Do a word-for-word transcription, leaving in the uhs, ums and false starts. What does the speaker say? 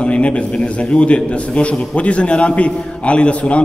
I nebezbedne za ljude, da se došlo do podizanja rampi, ali da su rampe